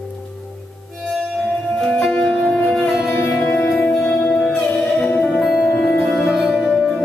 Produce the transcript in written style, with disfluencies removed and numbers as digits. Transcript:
(no speech)